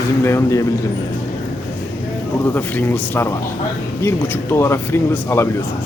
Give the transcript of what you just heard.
Bizim reyon diyebilirim yani. Burada da Pringles'lar var. 1,5 dolara Pringles alabiliyorsunuz.